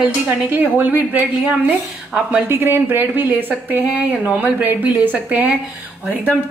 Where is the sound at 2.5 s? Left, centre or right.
Right.